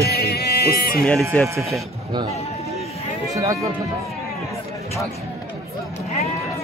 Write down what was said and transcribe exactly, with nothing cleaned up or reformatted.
وستمية اللي ثابتة فيها. والسلعه تبارك الله.